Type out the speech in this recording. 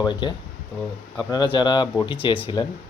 সবাইকে। তো আপনারা যারা বটি চেয়েছিলেন,